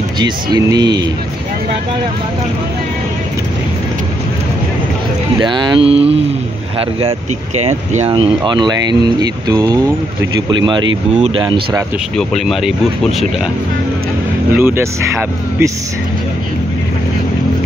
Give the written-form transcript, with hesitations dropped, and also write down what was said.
JIS ini. Dan harga tiket yang online itu 75.000 dan 125.000 pun sudah ludes habis.